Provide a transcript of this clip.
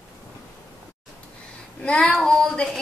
Now all the